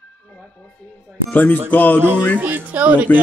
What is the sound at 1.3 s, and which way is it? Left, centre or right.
Speech, left.